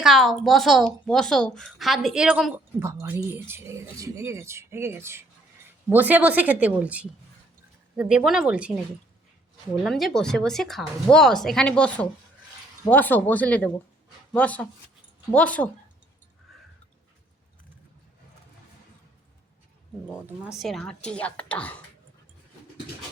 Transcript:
খাও, বসো বসো, হাত এরকম। বাবা, রেগে গেছে, রেগে গেছে, রেগে গেছে, রেগে গেছে। বসে বসে খেতে বলছি, দেবো না বলছি নাকি? বললাম যে বসে বসে খাও। বস এখানে, বসো বসো, বসলে দেবো। বসো বসো। বদমাসের আঁটি একটা।